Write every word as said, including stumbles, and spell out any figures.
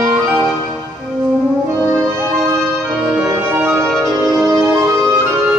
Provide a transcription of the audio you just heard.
(no speech)